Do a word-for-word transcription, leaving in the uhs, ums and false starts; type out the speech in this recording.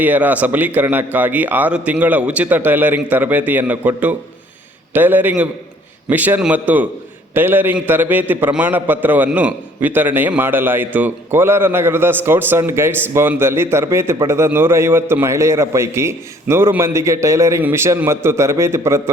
ಮಹಿಳೆಯರ ಸಬಲೀಕರಣಕ್ಕಾಗಿ ಆರು ತಿಂಗಳ ಉಚಿತ ಟೈಲರಿಂಗ್ ತರಬೇತಿಯನ್ನು ಕೊಟ್ಟು ಟೈಲರಿಂಗ್ ಮಿಷನ್ ಮತ್ತು ಟೈಲರಿಂಗ್ ತರಬೇತಿ ಪ್ರಮಾಣ ಪತ್ರವನ್ನು ವಿತರಣೆ ಮಾಡಲಾಯಿತು. ಕೋಲಾರ ನಗರದ scouts and guides ಭವನದಲ್ಲಿ ತರಬೇತಿ ಪಡೆದ ನೂರೈವತ್ತು ಮಹಿಳೆಯರ ಪೈಕಿ ನೂರು ಮಂದಿಗೆ ಟೈಲರಿಂಗ್ ಮಿಷನ್ ಮತ್ತು ತರಬೇತಿ ಪತ್ರ.